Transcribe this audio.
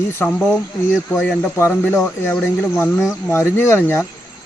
ഈ സംഭവം ഈ എന്റെ പറമ്പിലോ എവിടെയെങ്കിലും വന്ന് മറിഞ്ഞു കഴിഞ്ഞാൽ.